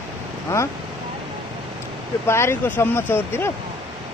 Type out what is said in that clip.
त्यो पारीको सम्म चौरतिर।